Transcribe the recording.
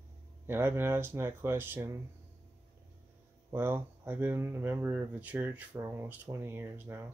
And I've been asking that question, well, I've been a member of the church for almost 20 years now.